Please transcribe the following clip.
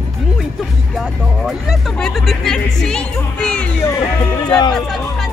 Muito obrigada. Olha, tô vendo de pertinho, filho. Obrigado.